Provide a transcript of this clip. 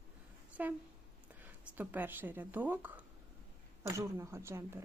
Все. 101 рядок ажурного джемперу.